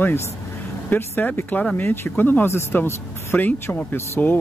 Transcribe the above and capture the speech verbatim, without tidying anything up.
Percebe claramente que quando nós estamos frente a uma pessoa,